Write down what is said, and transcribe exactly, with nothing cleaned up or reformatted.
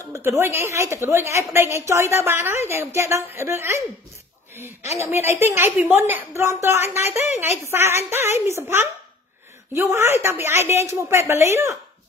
កដួយថ្ងៃហើយតែកដួយថ្ងៃប្តីថ្ងៃចុយទៅបានហើយថ្ងៃខ្ញុំចេះដឹងរឿងអញអញអត់មានអីទេថ្ងៃពីមុនអ្នករំទ្រអញដែរទេថ្ងៃសរសើរអញតែហើយមានសំផស្សយូរហើយតាំងពី I D ឈ្មោះពេទ្យបាលីនោះ។